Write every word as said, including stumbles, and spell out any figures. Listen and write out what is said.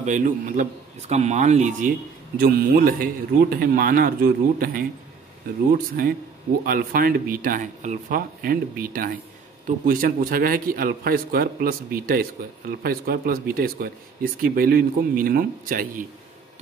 Value मतलब इसका मान लीजिए, जो मूल है, रूट है माना, और जो रूट हैं, रूट्स हैं वो alpha and beta हैं, alpha and beta हैं। तो क्वेश्चन पूछा गया है कि alpha square plus beta square, alpha square plus beta square, इसकी वैल्यू इनको मिनिमम चाहिए।